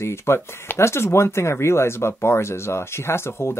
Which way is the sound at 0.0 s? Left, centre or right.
Left.